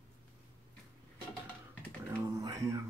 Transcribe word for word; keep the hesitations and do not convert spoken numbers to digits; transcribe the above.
On my hand.